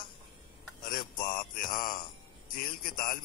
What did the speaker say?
अरे बाप रे, हाँ, जेल के दाल।